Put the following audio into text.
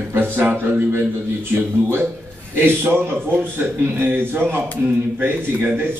Passato a livello di CO2 e sono forse paesi che adesso